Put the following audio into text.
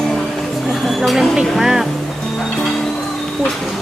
โรแมนติกมาก พูด